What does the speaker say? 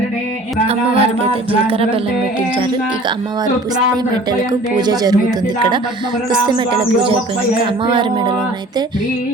అమ్మవారికి అయితే జీలకర్ర బెల్లం పెట్టించారు. ఇక అమ్మవారి పుస్తే మెట్టలకు పూజ జరుగుతుంది. ఇక్కడ పుస్తే మెట్టల పూజ అయిపోయినాక అమ్మవారి మెడలోనైతే.